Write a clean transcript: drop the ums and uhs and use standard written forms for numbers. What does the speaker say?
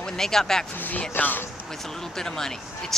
When they got back from Vietnam with a little bit of money, it